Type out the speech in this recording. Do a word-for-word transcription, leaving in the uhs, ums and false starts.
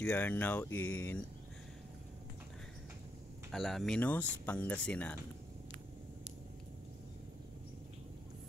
We are now in Alaminos, Pangasinan.